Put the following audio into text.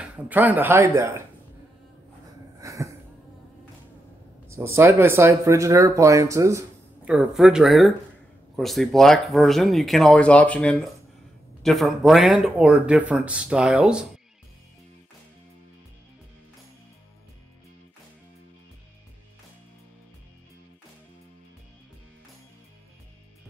I'm trying to hide that. So side-by-side Frigidaire appliances, or refrigerator. Of course, the black version. You can always option in different brand or different styles.